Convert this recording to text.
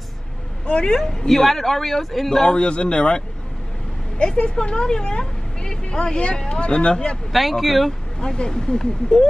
Oreo? You added Oreos in the Oreos in there, right? Este es con Oreo, ¿verdad? Sí. Oh, yeah. It's in there? Yep. Thank you. Okay.